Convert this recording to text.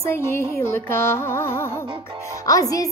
Să-i calc. Azi.